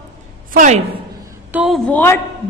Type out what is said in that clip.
5. तो what